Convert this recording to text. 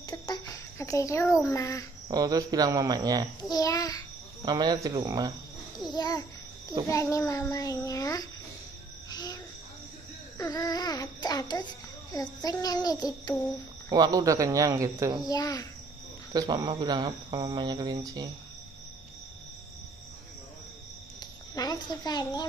Itu ada di rumah. Oh, terus bilang mamanya? Iya. Mamanya di rumah? Iya, dibanding mamanya. Terus selesainya nih itu. Oh, aku udah kenyang gitu. Iya. Terus mama bilang apa mamanya kelinci? Masih banyak.